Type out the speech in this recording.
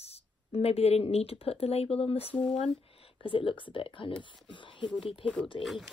Maybe they didn't need to put the label on the small one because it looks a bit kind of higgledy-piggledy.